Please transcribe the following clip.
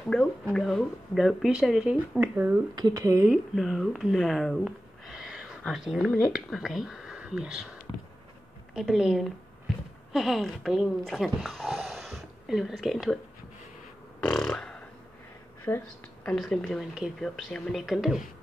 No, no, don't be silly. No, kitty, no, no. I'll see you in a minute, okay? Yes. A balloon. Balloons. Anyway, let's get into it. First, I'm just going to be doing keep you up, see how many I can do.